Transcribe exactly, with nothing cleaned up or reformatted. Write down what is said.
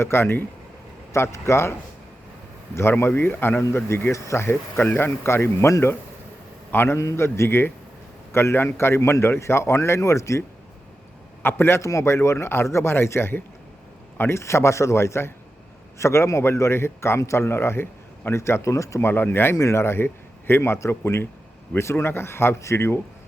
चालकांनी तात्काळ धर्मवीर आनंद दिघे साहेब कल्याणकारी मंडळ, आनंद दिघे कल्याणकारी मंडळ ह्या ऑनलाईनवरती आपल्याच मोबाईलवरनं अर्ज भरायचे आहे आणि सभासद व्हायचं आहे. सगळं मोबाईलद्वारे हे काम चालणार आहे आणि त्यातूनच तुम्हाला न्याय मिळणार आहे, हे मात्र कुणी विसरू नका. हा व्हिडिओ.